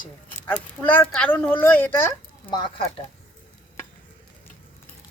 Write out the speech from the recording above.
আর fuller কারণ হলো এটা মাখাটা।